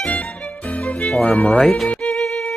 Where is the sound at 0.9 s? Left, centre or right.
Left.